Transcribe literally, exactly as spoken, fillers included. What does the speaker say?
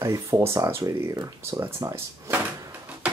a full-size radiator, so that's nice.